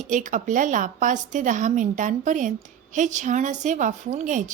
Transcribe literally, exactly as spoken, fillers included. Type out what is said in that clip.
एक आपल्याला पाच ते दहा मिनिटांपर्यंत हे छान असे वाफवून घ्यायचे.